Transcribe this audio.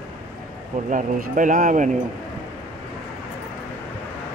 Por la Roosevelt Avenue.